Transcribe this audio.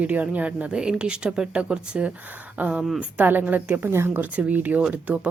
Video ആണ് ഞാൻ ഇടുന്നത്. എനിക്കിഷ്ടപ്പെട്ട കുറച്ച് സ്ഥലങ്ങളെത്തിയപ്പോൾ ഞാൻ കുറച്ച് വീഡിയോ എടുത്തു. അപ്പോൾ